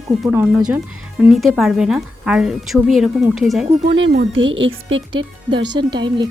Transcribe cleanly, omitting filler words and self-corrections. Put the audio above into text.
Coupon অন্যজন নিতে পারবে না, আর ছবি এরকম উঠে যায়। কুপনের মধ্যেই এক্সপেক্টেড দর্শন টাইম লেখা।